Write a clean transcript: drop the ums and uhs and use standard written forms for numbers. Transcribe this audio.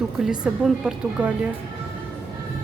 Лиссабон, Португалия.